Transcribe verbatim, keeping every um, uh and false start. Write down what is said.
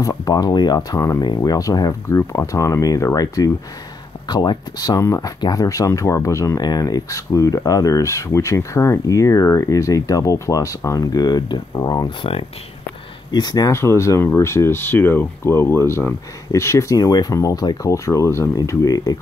Bodily autonomy. We also have group autonomy, the right to collect some, gather some to our bosom, and exclude others, which in current year is a double plus ungood wrong think. It's nationalism versus pseudo-globalism. It's shifting away from multiculturalism into a, a